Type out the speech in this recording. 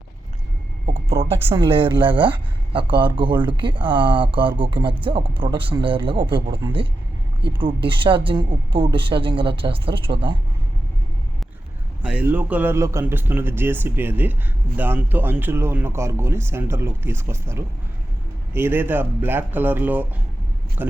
ఒక protection layer లాగా ఆ కార్గో హోల్డ్కి ఆ కార్గోకి మధ్య ఒక ప్రొటెక్షన్ లేయర్ లాగా ఉపయోగపడుతుంది. ఇప్పుడు డిశ్చార్జింగ్, ఉప్పు డిశ్చార్జింగ్ ఎలా చేస్తారో చూద్దాం. ఆ ఎల్లో కలర్లో కనిపిస్తున్నది జేసీబీ. అది దాంతో అంచుల్లో ఉన్న కార్గోని సెంటర్లోకి తీసుకొస్తారు. ఏదైతే ఆ బ్లాక్ కలర్లో.